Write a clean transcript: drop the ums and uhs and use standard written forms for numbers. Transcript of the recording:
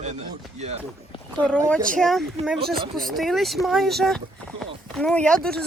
Коротше, ми вже спустились майже. Ну, я дуже.